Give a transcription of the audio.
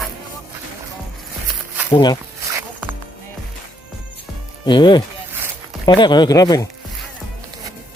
พวกหยัง เออ มาแต่ก่อนขึ้นมาเป็น